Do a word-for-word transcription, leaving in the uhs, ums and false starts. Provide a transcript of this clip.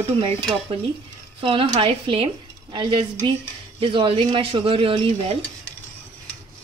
To melt properly. So on a high flame, I'll just be dissolving my sugar really well.